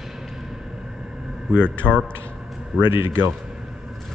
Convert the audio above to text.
We are tarped, ready to go.